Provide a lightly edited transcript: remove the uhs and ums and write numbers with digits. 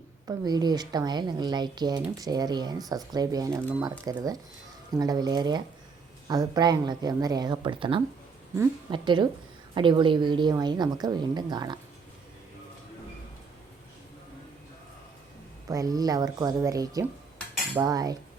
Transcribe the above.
അപ്പം വീഡിയോ ഇഷ്ടമായാൽ നിങ്ങൾ ലൈക്ക് ചെയ്യാനും ഷെയർ ചെയ്യാനും സബ്സ്ക്രൈബ് ചെയ്യാനും ഒന്നും മറക്കരുത്. നിങ്ങളുടെ വിലയേറിയ അഭിപ്രായങ്ങളൊക്കെ ഒന്ന് രേഖപ്പെടുത്തണം. മറ്റൊരു അടിപൊളി വീഡിയോയുമായി നമുക്ക് വീണ്ടും കാണാം. അപ്പോൾ എല്ലാവർക്കും അതുവരേക്കും ബായ്.